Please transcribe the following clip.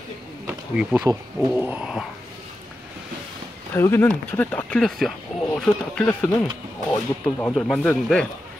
여기 보소. 우와. 자, 여기는 셔제트 아킬레스야. 셔제트 아킬레스는 이것도 나온 지 얼마 안 됐는데.